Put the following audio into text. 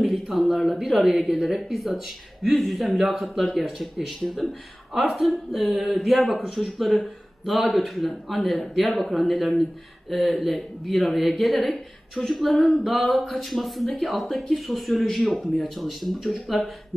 Militanlarla bir araya gelerek bizzat yüz yüze mülakatlar gerçekleştirdim. Artı Diyarbakır çocukları dağa götürülen anneler, Diyarbakır annelerinin bir araya gelerek çocukların dağa kaçmasındaki alttaki sosyolojiyi okumaya çalıştım. Bu çocuklar